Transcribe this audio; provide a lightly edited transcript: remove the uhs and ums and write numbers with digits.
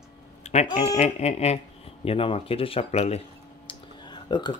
Giờ nó mà cái đó sắp lại đi.